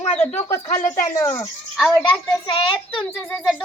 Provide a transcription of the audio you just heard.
माझं डोकंच खाल्लं त्यानं. अहो डॉक्टर साहेब, तुमचं जसं.